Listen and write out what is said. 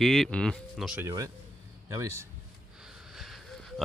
Aquí, no sé yo, ¿eh? Ya veis.